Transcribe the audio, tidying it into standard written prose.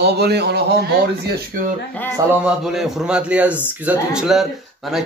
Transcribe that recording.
Sog' bo'ling, onaxon, boringizga shukur. Salomat bo'ling, hurmatli aziz kuzatuvchilar. Mana.